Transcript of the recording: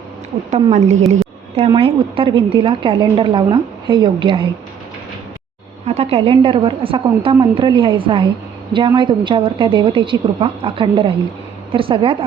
उत्तम मानली गेली. त्यामुळे उत्तर भिंतीला कॅलेंडर लावणं हे योग्य आहे. आता कॅलेंडरवर असा कोणता मंत्र लिहायचा आहे ज्यामुळे तुमच्यावर त्या देवतेची कृपा अखंड राहील? तर सगळ्यात